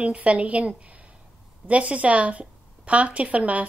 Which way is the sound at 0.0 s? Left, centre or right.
Right.